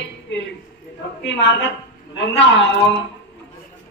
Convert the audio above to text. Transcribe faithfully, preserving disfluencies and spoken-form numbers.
भक्ती मार्गात रंगणारो.